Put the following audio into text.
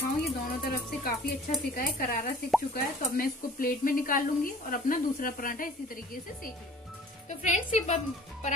ये दोनों तरफ से काफी अच्छा सिका है, करारा सिक चुका है। तो अब मैं इसको प्लेट में निकाल लूंगी और अपना दूसरा पराठा इसी तरीके से सेक लूंगी। तो फ्रेंड्स, ये